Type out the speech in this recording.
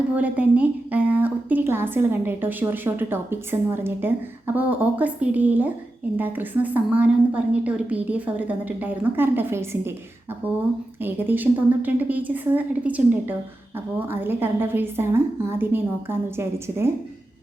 അതുപോലെ തന്നെ ഒത്തിരി ക്ലാസ്സുകൾ കണ്ടു കേട്ടോ, sure short topics എന്ന് പറഞ്ഞിട്ട്. അപ്പോൾ ഓക്കസ് പീഡിയയിൽ എന്താ ക്രിസ്മസ് സമ്മാനം എന്ന് പറഞ്ഞിട്ട് ഒരു PDF അവർ തന്നിട്ടുണ്ടായിരുന്നു കറണ്ട് അഫയേഴ്സിന്റെ. അപ്പോൾ ഏകദേശം 92 പേജസ് അടുപ്പിച്ചുണ്ട് കേട്ടോ. അപ്പോൾ അതിലെ കറണ്ട് അഫയേഴ്സാണ് ആദ്യമേ നോക്കാമെന്ന് വിചാരിച്ചത്.